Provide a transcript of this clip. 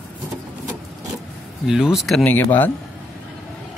Loose करने के बाद।